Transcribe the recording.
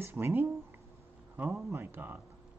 Winning? Oh my god.